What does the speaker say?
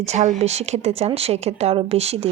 ঝাল বেশি খেতে চান সেক্ষেত্রে আরও বেশি দিবেন।